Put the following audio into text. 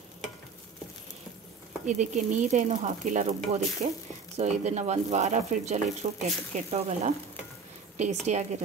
ಇದಕ್ಕೆ ನೀರೇನು ಹಾಕಿಲ್ಲ ರುಬ್ಬೋದಕ್ಕೆ. ಸೊ ಇದನ್ನು ಒಂದು ವಾರ ಫ್ರಿಡ್ಜಲ್ಲಿ ಇಟ್ಟರು ಕೆಟ್ಟೋಗಲ್ಲ, ಟೇಸ್ಟಿಯಾಗಿರುತ್ತೆ.